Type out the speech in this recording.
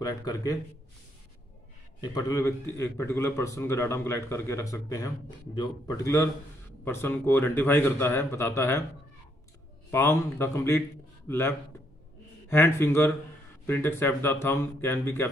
Collect करके एक particular व्यक्ति, एक पर्टिकुलर पर्सन का डाटा हम कलेक्ट करके रख सकते हैं, जो पर्टिकुलर पर्सन को आइडेंटिफाई करता है, बताता है। Palm, the complete left hand finger print except the thumb can be.